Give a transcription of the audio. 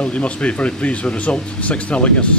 You must be very pleased with the result, 6-0 against